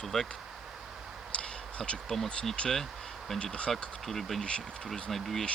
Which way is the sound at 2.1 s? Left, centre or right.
Centre.